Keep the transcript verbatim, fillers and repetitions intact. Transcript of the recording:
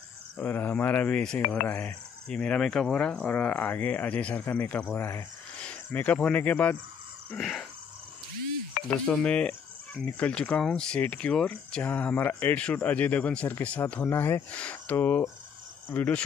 और हमारा भी ऐसे ही हो रहा है। ये मेरा मेकअप हो रहा और आगे अजय सर का मेकअप हो रहा है। मेकअप होने के बाद दोस्तों मैं निकल चुका हूँ सेट की ओर, जहाँ हमारा add shoot Ajay Devgan sir के साथ होना है। तो वीडियो।